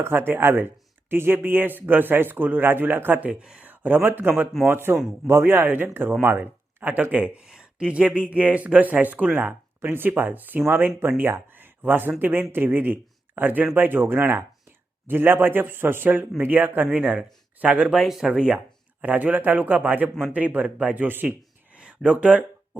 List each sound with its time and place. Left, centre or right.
0.0 s speech: right; by 17.9 s centre
17.9 s speech: centre; by 21.2 s right
21.2 s a sound: centre